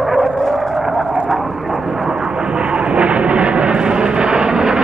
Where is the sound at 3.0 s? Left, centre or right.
Right.